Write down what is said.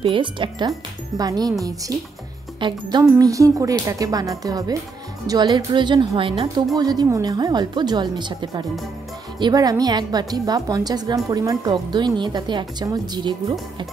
Paste একটা বানিয়ে নিয়েছি। একদম মিহি করে এটাকে বানাতে হবে, জলের প্রয়োজন হয় না, তবুও যদি মনে হয় অল্প জল মেশাতে পারেন। এবার আমি এক বাটি বা 50 গ্রাম পরিমাণ টক দই নিয়ে তাতে 1 চামচ জিরে গুঁড়ো, 1